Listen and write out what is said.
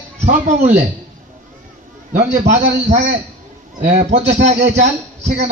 স্বল্প মূল্যে, ধরেন যে বাজারে যদি থাকে 50 টাকা কেজি চাল, সেখানে।